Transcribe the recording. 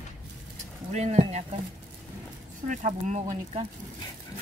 우리는 약간 술을 다 못 먹으니까.